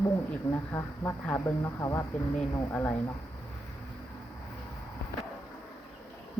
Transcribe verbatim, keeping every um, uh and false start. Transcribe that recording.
บุ้งอีกนะคะ มาถาเบิ่งเนาะค่ะว่าเป็นเมนูอะไรเนาะ